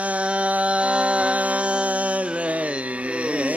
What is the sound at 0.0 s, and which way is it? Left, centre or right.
Music, right.